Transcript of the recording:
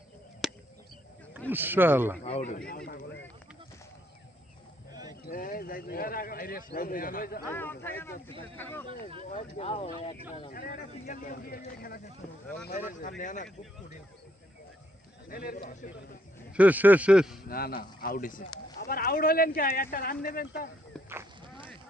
ইনশাআল্লাহ। শেষ শেষ শেষ। না না, আউট হইছে। আবার আউট হলেন কে? একটা রান নেবেন তা।